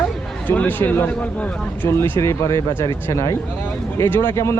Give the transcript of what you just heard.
40-এর এপারে বেচার ইচ্ছা নাই। এই জোড়া কেমন?